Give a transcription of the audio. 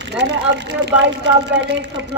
मैंने अब से 22 साल पहले एक सपना।